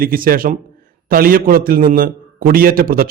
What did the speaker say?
ശേഷം തളിയക്കുളത്തിൽ നിന്ന് കൊടിയേറ്റ പ്രദക്ഷിണം.